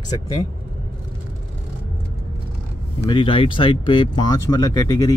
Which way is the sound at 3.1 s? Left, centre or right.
Centre.